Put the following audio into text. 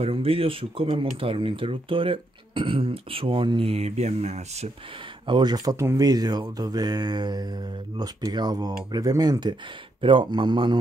Fare un video su come montare un interruttore su ogni BMS. Avevo già fatto un video dove lo spiegavo brevemente, però man mano.